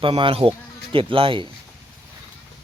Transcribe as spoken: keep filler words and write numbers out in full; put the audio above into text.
ประมาณหกเจ็ดไร่